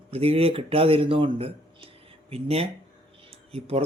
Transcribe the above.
പ്രതികളെ കിട്ടാതിരുന്നതുകൊണ്ട് പിന്നെ ഈ.